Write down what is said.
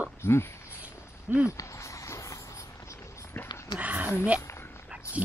うん。うん。あー、うめえ。